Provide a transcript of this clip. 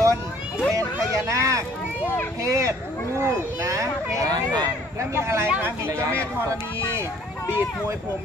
นเป็นพญานาค เพศผู้นะเพศผู้แล้วมีอะไรคะมีเจ้าแม่ธรณีบีดมวยผม